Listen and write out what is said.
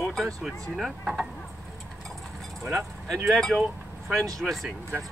Water so it's thinner. Voilà. And you have your French dressing. That's